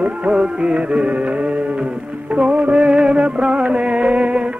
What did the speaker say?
ফকিরে তোদের প্রাণে।